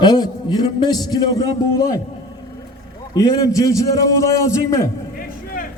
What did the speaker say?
Evet, 25 kilogram buğday. Yeğenim, civcilere buğday alacak mı?